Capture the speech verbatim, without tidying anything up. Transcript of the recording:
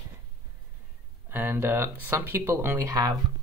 And uh, some people only have